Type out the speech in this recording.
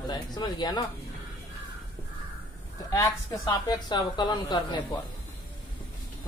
है, समझ गया ना। तो x के सापेक्ष अवकलन करने पर।